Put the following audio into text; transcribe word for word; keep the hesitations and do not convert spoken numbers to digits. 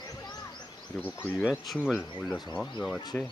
그리고 그 이후에 층을 올려서 이와 같이.